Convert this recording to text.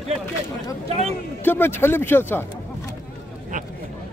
انت ما تحلمش يا صاحبي.